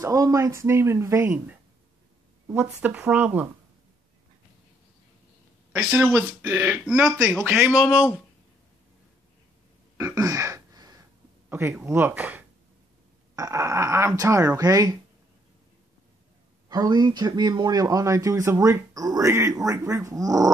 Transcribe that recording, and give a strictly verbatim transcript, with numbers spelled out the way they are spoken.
All Might's name in vain. What's the problem? I said it was uh, nothing, okay, Momo? Okay, look. I- I- I'm tired, okay? Harleen kept me and Morty up all night doing some rig, rig, rig, rig,